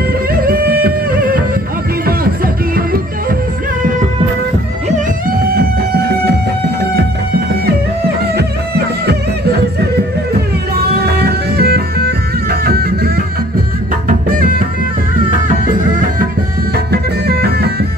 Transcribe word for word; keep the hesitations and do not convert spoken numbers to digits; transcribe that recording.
Aki mah sakieu buktosna.